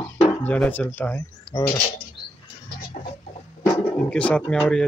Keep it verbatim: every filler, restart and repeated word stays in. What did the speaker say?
ज़्यादा चलता है। और इनके साथ में और ये।